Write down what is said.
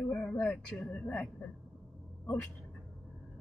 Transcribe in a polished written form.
Were alert to the fact that most